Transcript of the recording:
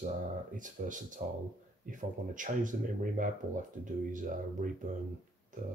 It's versatile. If I want to change the memory map, all I have to do is reburn the